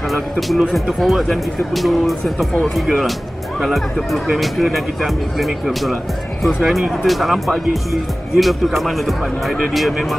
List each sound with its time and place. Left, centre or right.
0.1 s speech: centre